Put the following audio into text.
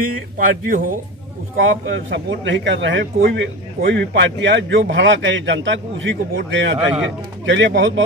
Party हो उसको आप सपोर्ट नहीं कर रहे हैं। कोई भी पार्टी आए जो भला करे जनता को, उसी को वोट देना चाहिए। चलिए, बहुत बहुत।